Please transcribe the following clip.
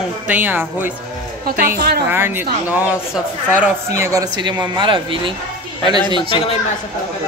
Tem arroz, tem carne. Nossa, farofinha agora seria uma maravilha, hein? Olha, gente. Pega lá embaixo a farofa.